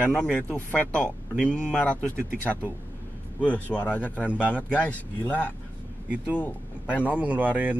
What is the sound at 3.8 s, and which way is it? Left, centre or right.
Speech, left.